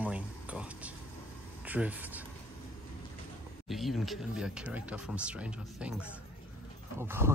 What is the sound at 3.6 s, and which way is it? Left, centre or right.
Speech, centre.